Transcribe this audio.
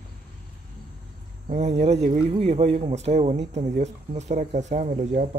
Una señora llegó y dijo, uy, Fabio, como está de bonito, yo no estará casada, me lo lleva para.